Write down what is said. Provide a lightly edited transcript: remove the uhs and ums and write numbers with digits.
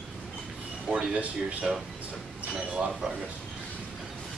40 this year, so it's made a lot of progress.